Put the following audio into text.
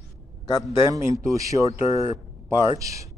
Cut them into shorter parts.